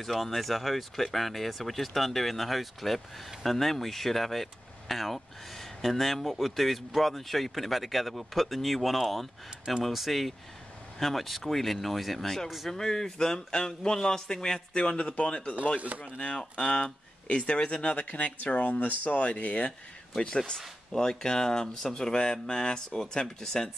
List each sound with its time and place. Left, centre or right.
0.0 s speech: centre
12.7 s speech: centre
14.7 s speech: left
15.9 s speech: right
16.5 s speech: left
17.9 s speech: left
20.2 s speech: left